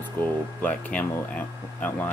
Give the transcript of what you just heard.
School black camo outline.